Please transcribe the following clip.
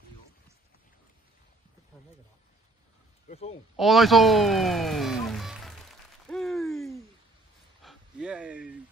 お、ナイスオン。イエーイ。